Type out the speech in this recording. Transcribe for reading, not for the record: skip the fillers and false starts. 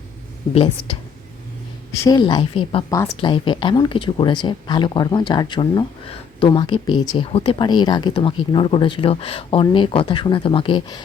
Blessed. সে লাইফে বা past লাইফে এমন কিছু করেছে, ভালো কর্ম, যার জন্য তোমাকে পেয়েছে। হতে পারে এর আগে তোমাকে ইগনোর করেছিল, অন্যের কথা শোনা তোমাকে।